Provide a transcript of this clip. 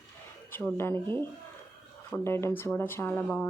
చూడ్డానికి. Food items కూడా చాలా బాగున్నాయి.